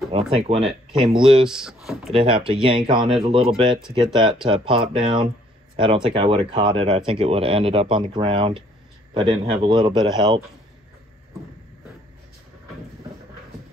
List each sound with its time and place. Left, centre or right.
0.1 s speech: centre
1.5 s speech: centre
2.1 s speech: centre